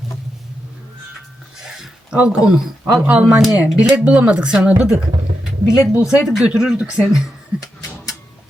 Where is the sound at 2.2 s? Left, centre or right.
Centre.